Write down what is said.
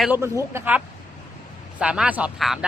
รถบรรทุกนะครับ สามารถสอบถาม